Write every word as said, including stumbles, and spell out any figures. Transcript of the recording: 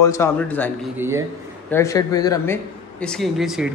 सामने डिज़ाइन की गई है। राइट साइड पे इधर हमें इसकी इंग्लिश सीट।